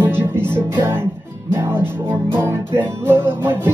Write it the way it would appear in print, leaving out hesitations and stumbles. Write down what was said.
Would you be so kind? Knowledge for a moment, then love might be.